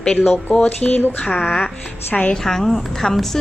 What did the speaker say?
เป็นโลโก้ที่ลูกค้าใช้ทั้งทำเสื้อ